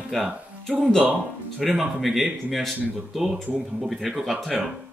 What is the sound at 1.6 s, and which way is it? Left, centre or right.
Speech, centre.